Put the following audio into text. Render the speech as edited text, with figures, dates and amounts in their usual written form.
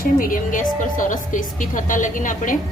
Medium gas પર સરસ crispy થતા લગીને આપણે.